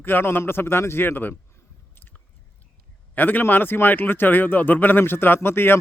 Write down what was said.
നമ്മുടെ സംവിധാനം ചെയ്യേണ്ടത്? ഏതെങ്കിലും മാനസികമായിട്ടുള്ള ചെറിയ ദുർബല നിമിഷത്തിൽ ആത്മഹത്യ ചെയ്യാൻ.